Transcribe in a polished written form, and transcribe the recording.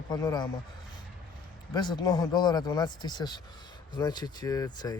Панорама. Без 1 долара 12 тисяч, значить, цей.